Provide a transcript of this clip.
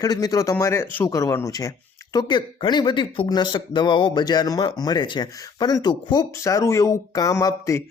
ખેડૂત મિત્રો, તમારે શું કરવાનું છે? તો કે ઘણી બધી ફૂગનાશક દવાઓ બજારમાં મળે છે, પરંતુ ખૂબ સારું એવું કામ આપતી.